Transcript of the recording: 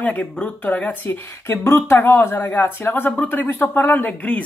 Mia, che brutto ragazzi, che brutta cosa ragazzi. La cosa brutta di cui sto parlando è Griezmann.